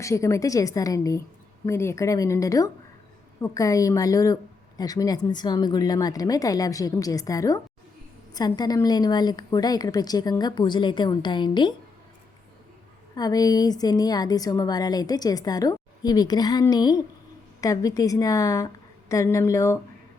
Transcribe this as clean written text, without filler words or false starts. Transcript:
అభిషేకం అయితే చేస్తారండి. మీరు ఎక్కడ వినుండరు. ఒక్క ఈ మల్లూరు లక్ష్మీ నరసింహస్వామి గుడిలో మాత్రమే తైలాభిషేకం చేస్తారు. సంతానం లేని వాళ్ళకి కూడా ఇక్కడ ప్రత్యేకంగా పూజలు అయితే ఉంటాయండి. అవి శని ఆది సోమవారాలు అయితే చేస్తారు. ఈ విగ్రహాన్ని తవ్వి తీసిన తరుణంలో.